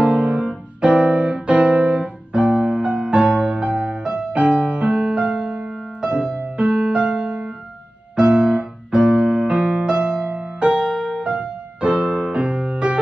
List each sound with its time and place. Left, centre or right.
0.0 s piano: right
0.7 s music: right
8.2 s keyboard: right